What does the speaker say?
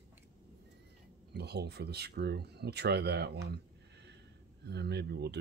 The hole for the screw. We'll try that one. And then maybe we'll do